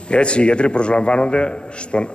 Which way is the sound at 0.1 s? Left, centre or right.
Left.